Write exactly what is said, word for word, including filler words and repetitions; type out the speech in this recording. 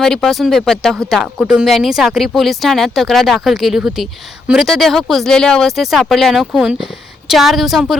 जानेवारीपासून बेपत्ता होता. कुटुंबियांनी साक्री पोलीस ठाण्यात तक्रार दाखल केली होती. मृतदेह कुजलेल्या अवस्थेत सापडल्यानं खून चार दिवसांपूर्वी.